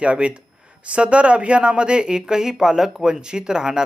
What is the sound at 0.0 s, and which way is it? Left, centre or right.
Speech, right.